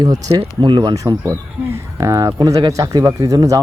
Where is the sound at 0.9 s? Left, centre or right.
Right.